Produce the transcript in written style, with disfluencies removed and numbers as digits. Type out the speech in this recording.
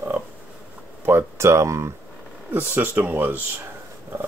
But this system was